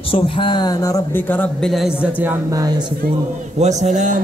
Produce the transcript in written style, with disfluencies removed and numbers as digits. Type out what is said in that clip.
سبحان ربك رب العزة عما يصفون وسلام.